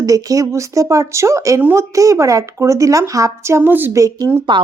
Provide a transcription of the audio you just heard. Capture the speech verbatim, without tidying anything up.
দেখেই বুঝতে পারছো। এর মধ্যে এবার অ্যাড করে দিলাম হাফ চামচ বেকিং পাউডার।